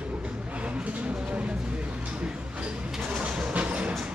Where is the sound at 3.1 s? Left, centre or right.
Right.